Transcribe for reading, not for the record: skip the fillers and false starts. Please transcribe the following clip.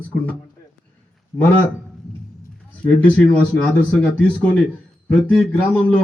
మన రెడ్డి శ్రీనివాస్ని ఆదర్శంగా తీసుకొని ప్రతి గ్రామంలో.